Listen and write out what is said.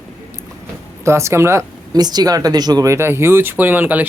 তো আজকে আমরা মিষ্টি কালারটা দিয়ে শুরু করবো। এটা হিউজ পরিমাণ কালেকশন।